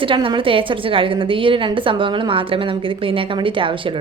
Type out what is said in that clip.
വെച്ചിട്ടാണ് നമ്മൾ തേച്ചൊരച്ച് കഴുകുന്നത്. ഈ ഒരു രണ്ട് സംഭവങ്ങൾ മാത്രമേ നമുക്കിത് ക്ലീൻ ആക്കാൻ വേണ്ടിയിട്ട് ആവശ്യമുള്ളൂ.